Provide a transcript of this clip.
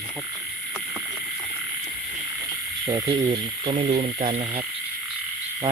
นะครับ แต่ที่อื่นก็ไม่รู้เหมือนกันนะครับ